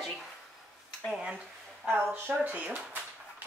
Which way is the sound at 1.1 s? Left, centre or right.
Centre.